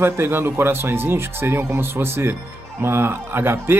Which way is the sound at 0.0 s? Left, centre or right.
Right.